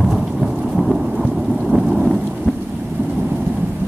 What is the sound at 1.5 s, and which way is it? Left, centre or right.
Thunder, centre.